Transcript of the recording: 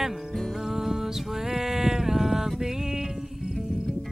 Amarillo's where I'll be.